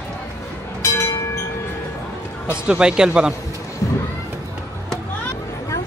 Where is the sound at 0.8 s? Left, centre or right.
Left.